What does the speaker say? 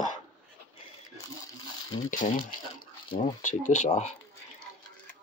Okay, well, take this off.